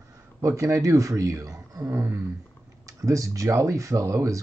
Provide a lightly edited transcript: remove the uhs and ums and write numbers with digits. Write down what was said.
What can I do for you? This jolly fellow is